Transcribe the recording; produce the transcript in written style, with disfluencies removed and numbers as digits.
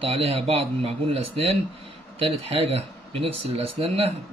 عليها بعض من معجون الأسنان. تالت حاجة بنغسل أسناننا.